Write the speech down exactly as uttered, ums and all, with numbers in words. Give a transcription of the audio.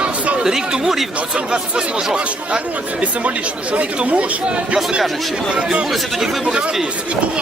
Рік тому рівно, от сьогодні двадцять восьме жовтня, так? І символічно, що рік тому, власне кажучи, відбулися тоді вибори в Києві.